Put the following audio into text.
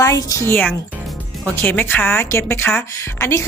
ล้เคียง โอเคไหมคะ get ไหมคะ อันนี้คือ